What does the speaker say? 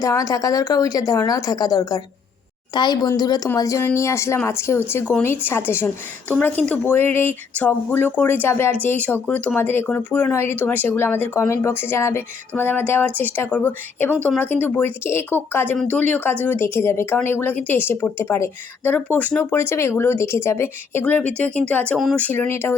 ধারণা থাকা দরকার, ওইটার ধারণাও থাকা দরকার। তাই বন্ধুরা, তোমাদের জন্য নিয়ে আসলাম আজকে হচ্ছে গণিত সাজেশন। তোমরা কিন্তু বইয়ের এই ছকগুলো করে যাবে, আর যেই ছকগুলো তোমাদের এখনও পূরণ হয়নি তোমরা সেগুলো আমাদের কমেন্ট বক্সে জানাবে, তোমাদের আমরা দেওয়ার চেষ্টা করব। এবং তোমরা কিন্তু বই থেকে একক কাজ এবং দলীয় কাজগুলো দেখে যাবে, কারণ এগুলো কিন্তু এসে পড়তে পারে। ধরো প্রশ্নও পড়ে যাবে, এগুলোও দেখে যাবে। এগুলোর ভিতরে কিন্তু আছে অনুশীলনী, এটা।